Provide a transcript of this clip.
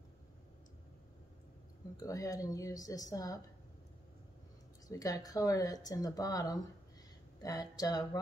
We'll go ahead and use this up. So we got color that's in the bottom, that